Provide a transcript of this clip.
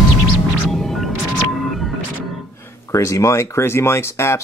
Crazy Mike, Crazy Mike's App.